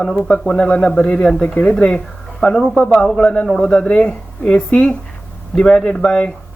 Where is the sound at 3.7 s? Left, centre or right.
Centre.